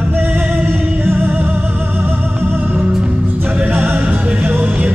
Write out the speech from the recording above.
Feria.